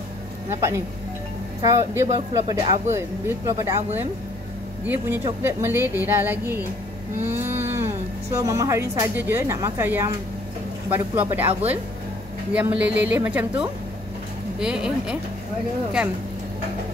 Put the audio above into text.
Nampak ni. Kalau dia baru keluar pada oven, dia keluar pada oven, dia punya coklat meleleh lah lagi. So Mama hari ni saja je nak makan yang baru keluar pada oven, yang meleleh-leleh macam tu. Eh. Kan?